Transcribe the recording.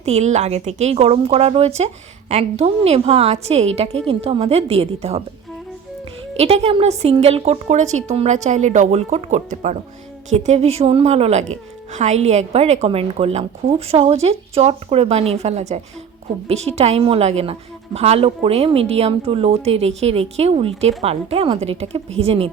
তেল আগে থেকেই গরম করা রয়েছে, একদম নেভা আছে, এটাকে কিন্তু আমাদের দিয়ে দিতে হবে। এটাকে আমরা সিঙ্গেল কোট করেছি, তোমরা চাইলে ডবল কোট করতে পারো। খেতে ভীষণ ভালো লাগে, হাইলি একবার রেকমেন্ড করলাম। খুব সহজে চট করে বানিয়ে ফেলা যায়, খুব বেশি টাইমও লাগে না। ভালো করে মিডিয়াম টু লোতে রেখে রেখে উল্টে পাল্টে আমাদের এটাকে ভেজে নিতে।